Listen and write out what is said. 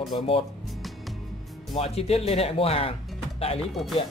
Một đổi một. Mọi chi tiết liên hệ mua hàng đại lý phụ kiện.